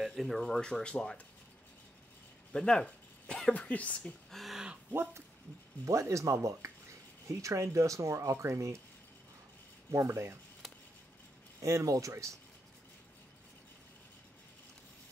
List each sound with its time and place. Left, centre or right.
0.0 s speech: centre
0.8 s speech: centre
2.5 s speech: centre
4.3 s a sound: centre
5.9 s speech: right
9.8 s speech: right
11.6 s speech: right